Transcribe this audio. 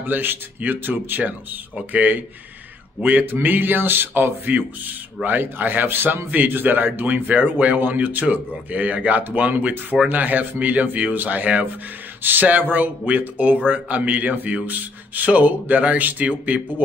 Established YouTube channels, okay, with millions of views, right? I have some videos that are doing very well on YouTube, okay? I got one with 4.5 million views. I have several with over a million views. So there are still people